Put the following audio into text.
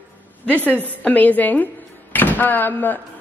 This is amazing.